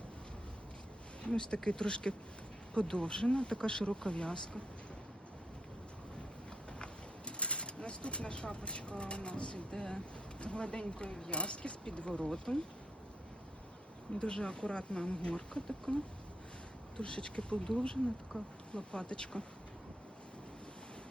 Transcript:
Ось такий трошки подовжена, така широка в'язка. Наступна шапочка у нас йде гладенької в'язки з підворотом. Дуже акуратна ангорка така, трошечки подовжена така лопаточка.